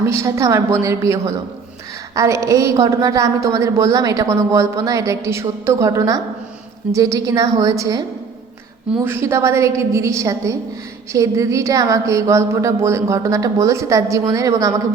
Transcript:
স্বামীর সাথে আমার বোনের বিয়ে হলো। আর এই ঘটনাটা আমি তোমাদের বললাম, এটা কোনো গল্প না, এটা একটি সত্য ঘটনা, যেটি কিনা হয়েছে মুর্শিদাবাদের একটি দিদির সাথে। সেই দিদিটা আমাকে এই গল্পটা বলে, ঘটনাটা বলেছে তার জীবনের, এবং আমাকে।